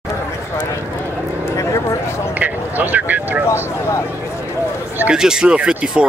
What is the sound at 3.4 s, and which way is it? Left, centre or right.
Speech, left.